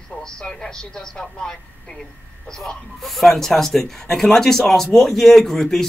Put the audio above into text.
So it actually does help my being as well. Fantastic. And can I just ask, what year group is